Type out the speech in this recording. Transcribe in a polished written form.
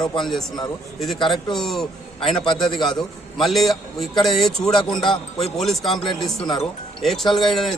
ఆరోపణలు చేస్తున్నారు. ఇది కరెక్ట్ అయిన పద్ధతి కాదు. మళ్ళీ ఇక్కడ ఏ చూడకుండా పోయి పోలీస్ కంప్లైంట్లు ఇస్తున్నారు. యాక్చువల్గా.